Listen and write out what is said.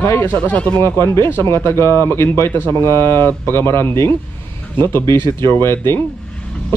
Hi sa ato mga kuan be, sa mga taga mag-invite sa mga taga-Maranding, no, to visit your wedding.